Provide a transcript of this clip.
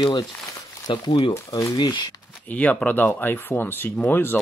Делать такую вещь. Я продал iPhone 7 за